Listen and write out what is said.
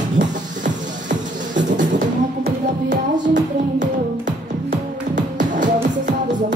Uma comprida viagem empreendeu. Jovem seus lábios.